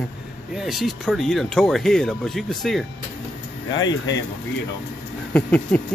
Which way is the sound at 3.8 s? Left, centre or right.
Left.